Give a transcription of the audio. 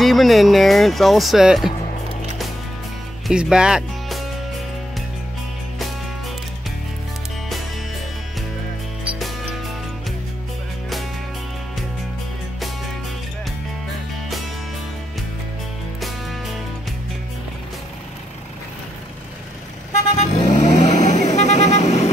Even in there, it's all set. He's back.